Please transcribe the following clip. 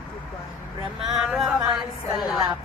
ประมาณว่ามันสลับ